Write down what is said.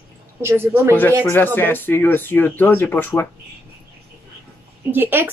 Je sais pas, mais il est Faut que extra bon. Sur YouTube, j'ai pas le choix. Il est.